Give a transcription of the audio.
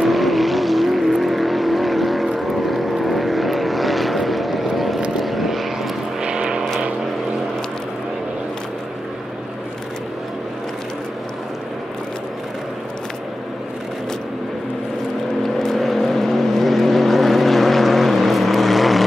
(no speech)